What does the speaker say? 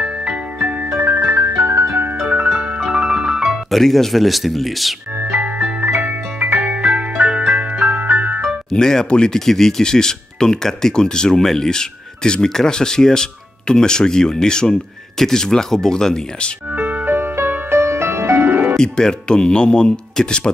Ρήγας Βελεστινλής. Νέα πολιτική διοίκησης των κατοίκων της Ρουμέλης, της Μικράς Ασίας, των Μεσογείων νήσων και της Βλαχομπογδανίας. Υπέρ των νόμων και της